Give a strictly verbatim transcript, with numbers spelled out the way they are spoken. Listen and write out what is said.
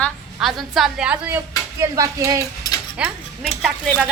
अजून चाललंय, अजून एक तेल बाकी आहे. हा, मीठ टाकले बघा.